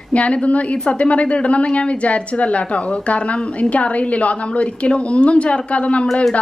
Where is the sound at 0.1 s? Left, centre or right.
Left.